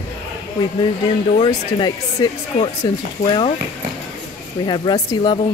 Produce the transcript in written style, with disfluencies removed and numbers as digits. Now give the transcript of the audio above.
We've moved indoors to make 6 courts into 12. We have Rusty Lovell